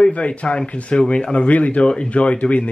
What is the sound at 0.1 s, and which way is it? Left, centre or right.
Speech, left.